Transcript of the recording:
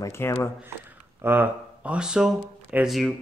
My camera. Also, as you